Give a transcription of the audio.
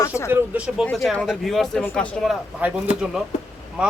দর্শকদের উদ্দেশ্যে বলতে চাই, আমাদের ভিউয়ার্স এবং কাস্টমার ভাই বোনদের জন্য, মা।